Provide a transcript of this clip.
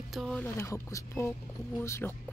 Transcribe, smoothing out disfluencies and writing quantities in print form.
Todo lo de Hocus Pocus, los